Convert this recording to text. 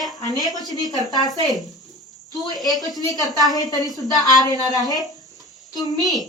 अनेक वचनी कर्ता असेल, तू एकवचनी कर्ता आहे तरी सुद्धा आर येणार आहे. तुम्ही.